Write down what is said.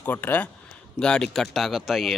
ಕೊಟ್ಟರೆ ಗಾಡಿ ಕಟ್ಟಾಗತ್ತಾ ಏನು?